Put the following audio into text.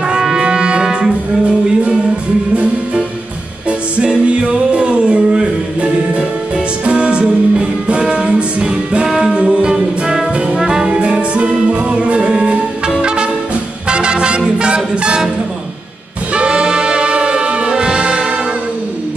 But you know you're not dreaming, Signore. Excuse me, but you see back in old Napoli, that's amore. Sing it for me this time, come on.